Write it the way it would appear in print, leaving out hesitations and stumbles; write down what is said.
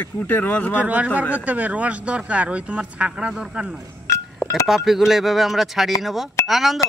কুটে রস বার করতে হবে, রস দরকার, ওই তোমার ছাকড়া দরকার নয়। এই পাপড়িগুলো এভাবে আমরা ছাড়িয়ে নেবো। আনন্দ।